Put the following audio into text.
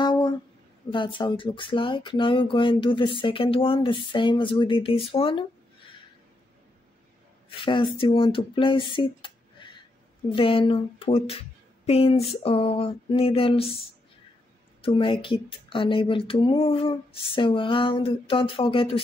Now that's how it looks like. Now you go and do the second one, the same as we did this one. First you want to place it, then put pins or needles to make it unable to move, sew around. Don't forget to